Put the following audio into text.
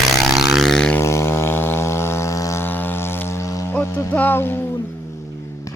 Ото даун.